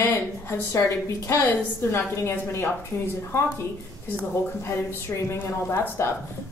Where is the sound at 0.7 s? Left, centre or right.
Left.